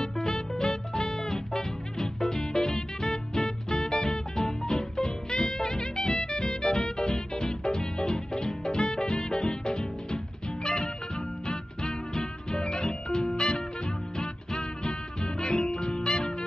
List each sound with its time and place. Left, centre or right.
0.0 s music: left